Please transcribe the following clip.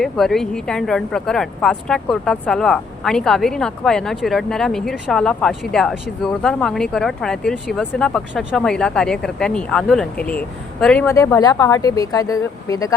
Worli hit and run प्रकरण fast track कोर्टात चालवा आणि कावेरी नाखवा यांना चिरडणाऱ्या मिहीर शहाला फाशी द्या, अशी जोरदार मागणी करत ठाण्यातील शिवसेना पक्षाच्या महिला कार्यकर्त्यांनी आंदोलन केले. वरळीमध्ये भल्या पहाटे बेकायदा.